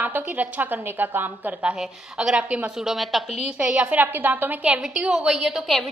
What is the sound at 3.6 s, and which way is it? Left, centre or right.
A woman's voice, right.